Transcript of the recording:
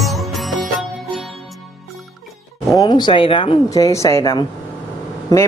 Om Sairam, Jai Sairam. मैं